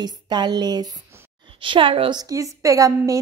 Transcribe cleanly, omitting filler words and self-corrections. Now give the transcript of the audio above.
Cristales, Swarovskis, pegamento.